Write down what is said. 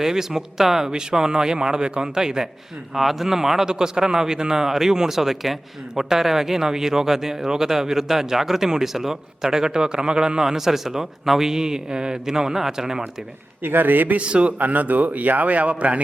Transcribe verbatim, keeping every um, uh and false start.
Rabies ಮುಕ್ತ ವಿಶ್ವವನ್ನಾಗಿ ಮಾಡಬೇಕು ಅಂತ ಇದೆ. ಅದನ್ನ ಮಾಡೋದಕ್ಕೋಸ್ಕರ ನಾವು ಇದನ್ನ ಅರಿವು ಮೂಡಿಸೋದಕ್ಕೆ, ಒಟ್ಟಾರೆಯಾಗಿ ನಾವು ಈ ರೋಗದ ರೋಗದ ವಿರುದ್ಧ ಜಾಗೃತಿ ಮೂಡಿಸಲು, ತಡೆಗಟ್ಟುವ ಕ್ರಮಗಳನ್ನು ಅನುಸರಿಸಲು ನಾವು ಈ ಆ, ದಿನವನ್ನು ಆಚರಣೆ ಮಾಡ್ತೀವಿ. ಈಗ ರೇಬಿಸ್ ಅನ್ನೋದು ಯಾವ ಯಾವ ಪ್ರಾಣಿ.